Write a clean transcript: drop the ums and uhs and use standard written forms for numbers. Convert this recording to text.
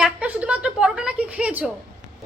একটা শুধুমাত্র পরোটা নাকি খেয়েছো?